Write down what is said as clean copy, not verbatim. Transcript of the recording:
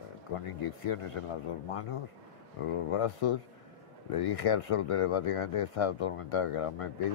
Con inyecciones en las dos manos, en los brazos. Le dije al sol telepáticamente que estaba atormentado, que era me.